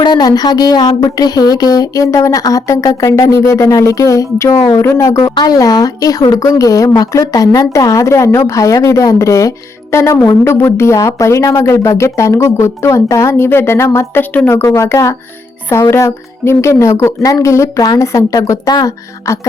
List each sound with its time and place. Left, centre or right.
0.0 s a woman's voice: left
5.2 s speech: left
5.5 s a woman's voice: left
13.4 s a woman's voice: left
17.7 s speech: left
18.0 s a woman's voice: left
18.7 s speech: left